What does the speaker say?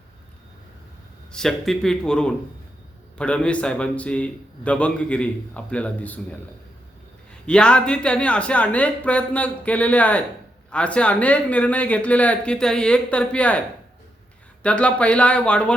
शक्तिपीठवरून फडणवीस साहेबांची दबंगगिरी आपल्याला दिसून यायला लागली. याआधी त्यांनी असे अनेक प्रयत्न केलेले आहेत, असे अनेक निर्णय घेतलेले आहेत की त्यांनी एकतर्फी आहेत. त्यातला पहिला आहे वाढवण.